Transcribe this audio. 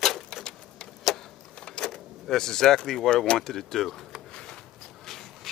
That's exactly what I wanted to do.